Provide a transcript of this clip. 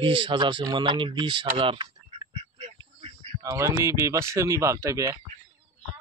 20,000सो मोननायनि 20,000। ओमफ्राय नैबेबा सोरनि बाहागथाय बे?